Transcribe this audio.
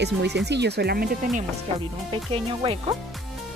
Es muy sencillo, solamente tenemos que abrir un pequeño hueco.